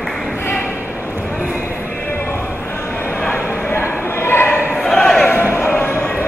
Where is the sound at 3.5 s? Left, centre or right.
Left.